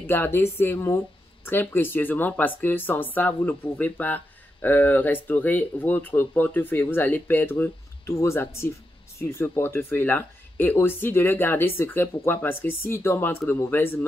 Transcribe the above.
Gardez ces mots très précieusement parce que sans ça, vous ne pouvez pas restaurer votre portefeuille. Vous allez perdre tous vos actifs sur ce portefeuille-là. Et aussi de le garder secret. Pourquoi? Parce que s'il tombe entre de mauvaises mains,